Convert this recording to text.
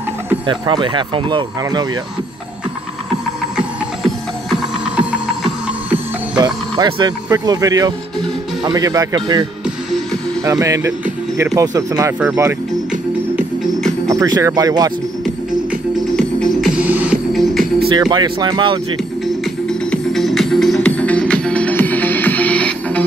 That's probably a half home load. I don't know yet. But like I said, quick little video. I'm gonna get back up here and I'm gonna end it. Get a post up tonight for everybody. I appreciate everybody watching. See everybody at Slamology.